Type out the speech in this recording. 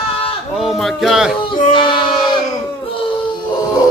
Oh my God.